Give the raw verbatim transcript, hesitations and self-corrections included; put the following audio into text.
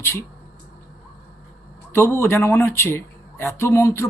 তবুও যেন মনে হচ্ছে এত মন্ত্র।